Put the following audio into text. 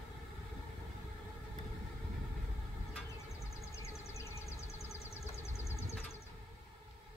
(no speech)